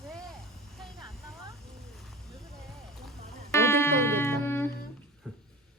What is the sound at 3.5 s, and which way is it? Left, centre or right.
Music, centre.